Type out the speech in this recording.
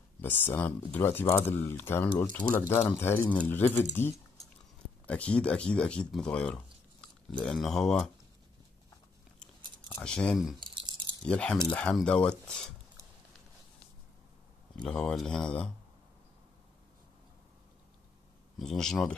بس أنا دلوقتي بعد الكلام اللي قلته لك ده، أنا متهيألي ان ال rivet دي أكيد أكيد أكيد متغيرة، لأن هو عشان يلحم اللحام دوت اللي هو اللي هنا ده، ما أظنش ان هو.